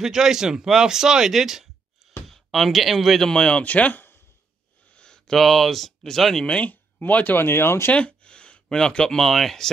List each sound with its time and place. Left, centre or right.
0.0 s speech: centre
3.3 s speech: centre
4.9 s a sound: centre
5.3 s speech: centre
6.4 s speech: centre
6.7 s speech: left
7.3 s speech: left
7.9 s speech: centre